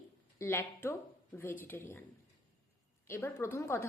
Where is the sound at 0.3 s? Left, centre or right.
Left.